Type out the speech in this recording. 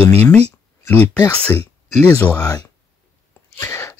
Mimi lui perçait les oreilles.